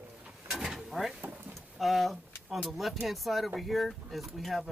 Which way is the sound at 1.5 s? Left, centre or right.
Centre.